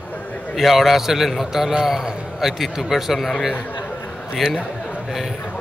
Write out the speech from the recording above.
Y ahora se le nota la actitud personal que tiene.